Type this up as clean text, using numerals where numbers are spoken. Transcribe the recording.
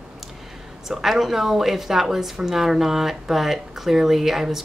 So I don't know if that was from that or not, but clearly I was